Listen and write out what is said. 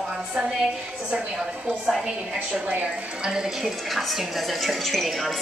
On Sunday, so certainly on the cool side, maybe an extra layer under the kids' costumes as they're trick-or-treating on